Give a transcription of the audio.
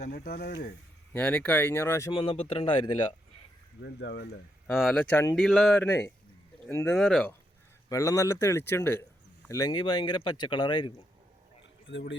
ഞാൻ കഴിഞ്ഞ പ്രാവശ്യം വന്നപ്പോൾ ഇത്ര ഉണ്ടായിരുന്നില്ല. ആ അല്ല, ചണ്ടിയുള്ള കാരണേ എന്തെന്നറിയോ, വെള്ളം നല്ല തെളിച്ചുണ്ട്, അല്ലെങ്കിൽ ഭയങ്കര പച്ച കളറായിരിക്കും. അതിവിടെ.